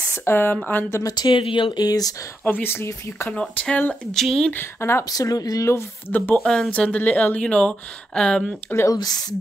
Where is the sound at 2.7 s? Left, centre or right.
Left.